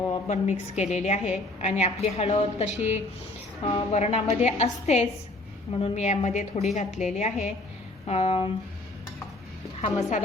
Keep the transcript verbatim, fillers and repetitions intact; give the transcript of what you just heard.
पण मिक्स केलेली आहे आणि आपली हळद तशी वरणामध्ये असतेच, म्हणून मी यामध्ये थोडी घातलेली आहे. हा मसाला.